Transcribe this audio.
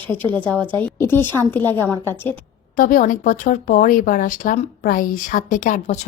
চলে যাওয়া যায়, এটি শান্তি লাগে আমার কাছে। তবে অনেক বছর পর এবার আসলাম, প্রায় 7 থেকে 8 বছর।